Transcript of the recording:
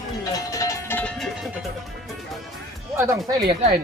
โอ้ยต้องใส่เหรียญได้